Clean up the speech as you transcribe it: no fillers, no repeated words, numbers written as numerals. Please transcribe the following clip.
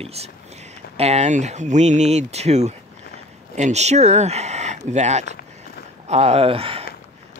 And we need to ensure that